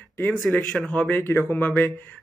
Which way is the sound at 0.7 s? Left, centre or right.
Centre.